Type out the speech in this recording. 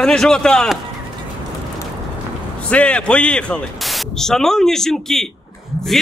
Живота. Все, поїхали. Шановні жінки,